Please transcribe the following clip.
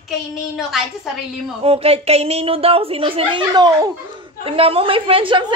Kay Nino, kahit sa sarili mo. Oh, kahit kay Nino daw. Sino si Nino? Tingnan mo, may friend siyang.